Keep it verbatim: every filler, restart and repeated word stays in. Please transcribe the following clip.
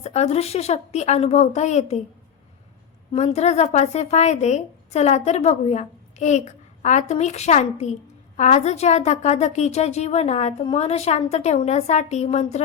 अदृश्य शक्ती अनुभवता येते. मंत्र जपाचे फायदे चला तर बघूया. एक, आत्मिक शांती. आजच्या धकाधकीच्या जीवनात मन शांत ठेवण्यासाठी मंत्र.